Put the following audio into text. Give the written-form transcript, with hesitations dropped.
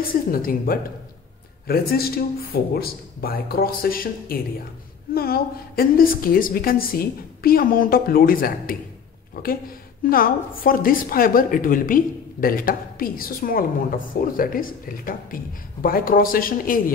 This is nothing but resistive force by cross section area. Now in this case we can see P amount of load is acting. Okay, now for this fiber it will be delta P. So small amount of force, that is delta P by cross section area.